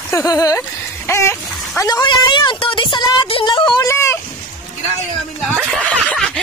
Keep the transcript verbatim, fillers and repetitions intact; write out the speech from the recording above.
Eh, ano kuya yun? Two days sa lahat, yun lang huli. Kinain na namin lahat.